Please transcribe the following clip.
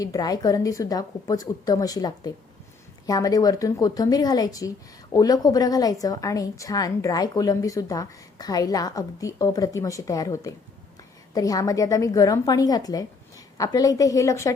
Dry करंदीसुद्धा खूपच उत्तम अशी लागते. ह्यामध्ये वरतून कोथिंबीर घालायची, ओलं खोबरं घालायचं आणि छान ड्राय कोलंबीसुद्धा खायला अगदी अप्रतिम अशी तयार होते. तर ह्यामध्ये आता मी गरम पाणी घातलं आहे. आपल्याला इथे हे लक्षात